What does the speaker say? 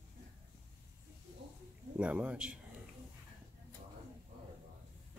Not much.